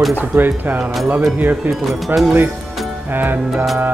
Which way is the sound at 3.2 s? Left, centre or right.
Right.